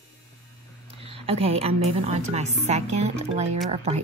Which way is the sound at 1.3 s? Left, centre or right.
Centre.